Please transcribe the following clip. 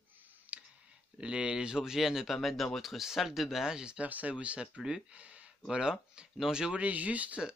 Les objets à ne pas mettre dans votre salle de bain. J'espère que ça vous a plu. Voilà. Donc je voulais juste